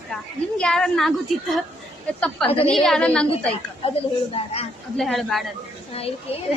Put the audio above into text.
ನಿಮ್ಗೆ ಯಾರನ್ನ ಆಗುತ್ತಿತ್ತ ತಪ್ಪಂತ, ನೀವ್ ಯಾರನ್ನ ನಂಗುತ್ತೈಕ? ಅದೆಲ್ಲ ಹೇಳುಬೇಡ. ಅದ್ಲ ಹೇಳಬೇಡ. ಇದಕ್ಕೆ.